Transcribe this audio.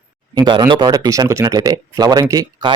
ఇంకా రెండో ప్రోడక్ట్ విషయానికి వచ్చినట్లయితే ఫ్లవరింగ్కి కాయ.